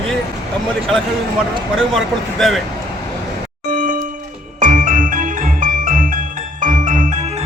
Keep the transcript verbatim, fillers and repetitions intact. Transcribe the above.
ತಮ್ಮಲ್ಲಿ ಕಳಕಳಿಯನ್ನು ಮಾಡ ಮನವಿ ಮಾಡಿಕೊಳ್ಳುತ್ತಿದ್ದೇವೆ.